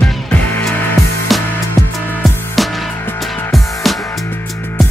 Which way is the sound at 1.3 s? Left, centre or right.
Centre.